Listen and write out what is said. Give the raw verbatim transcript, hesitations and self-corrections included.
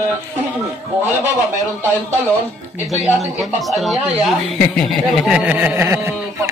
Kung halimbawa, meron tayong talon, ito'y ating ipag-anyaya. Pero kung